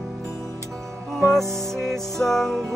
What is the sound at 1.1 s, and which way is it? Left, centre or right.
Music, centre.